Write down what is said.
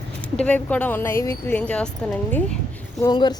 ఇటువైపు కూడా ఉన్నాయి, ఇవి క్లీన్ చేస్తానండి. గోంగూర.